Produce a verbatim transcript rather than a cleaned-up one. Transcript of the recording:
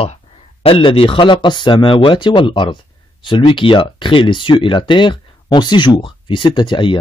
الذي خلق السماوات والأرض, celui qui a créé les cieux et la terre en six jours, في ستة أيام.